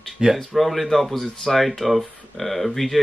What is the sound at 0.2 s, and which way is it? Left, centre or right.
Speech, right.